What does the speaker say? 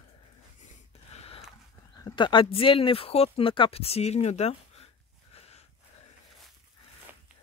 Это отдельный вход на коптильню, да?